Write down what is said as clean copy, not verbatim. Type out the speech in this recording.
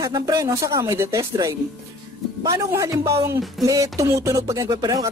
Lahat ng preno, saka mo i-test drive. Paano kung halimbawang may tumutunog pag nagpepreno?